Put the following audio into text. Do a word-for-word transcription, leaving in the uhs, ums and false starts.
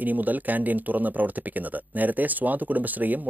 ഇനി മുതൽ കാന്റീൻ തുറന്ന് പ്രവർത്തിപ്പിക്കുന്നത്. നേരത്തെ സ്വാദ് കുടുംബശ്രീയും.